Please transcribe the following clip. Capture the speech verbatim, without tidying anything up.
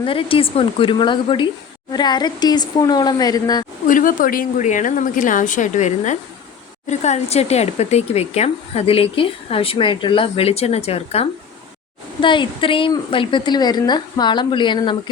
ഒന്നര ടീസ്പൂൺ കുരുമുളക് പൊടി, ഒരു അര ടീസ്പൂണോളം വരുന്ന ഉലുവപ്പൊടിയും കൂടിയാണ് നമുക്കിതിൽ ആവശ്യമായിട്ട് വരുന്നത്. ഒരു കറിച്ചട്ടി അടുപ്പത്തേക്ക് വെക്കാം. അതിലേക്ക് ആവശ്യമായിട്ടുള്ള വെളിച്ചെണ്ണ ചേർക്കാം. ഇതാ ഇത്രയും വലിപ്പത്തിൽ വരുന്ന വാളംപുളിയാണ് നമുക്ക്.